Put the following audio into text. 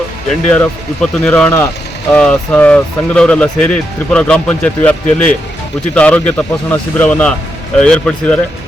NDRF ವಿಪತ್ತು ನಿರ್ವಹಣಾ ಸಂಘದವರೆಲ್ಲ ಸೇರಿ ತ್ರಿಪುರ ಗ್ರಾಮ ಪಂಚಾಯತ್ ವ್ಯಾಪ್ತಿಯಲ್ಲಿ ಉಚಿತ ಆರೋಗ್ಯ ತಪಾಸಣಾ ಶಿಬಿರವನ್ನು ಏರ್ಪಡಿಸಿದ್ದಾರೆ.